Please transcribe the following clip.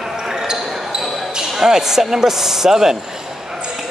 All right, set number 7.